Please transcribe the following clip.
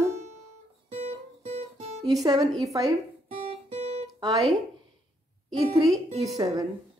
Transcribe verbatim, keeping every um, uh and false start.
E seven E five I E three E seven.